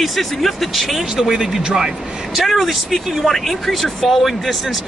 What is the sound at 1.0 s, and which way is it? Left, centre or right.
Speech, centre.